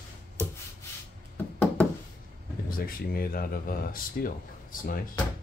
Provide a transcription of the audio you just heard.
It's actually made out of steel. It's nice.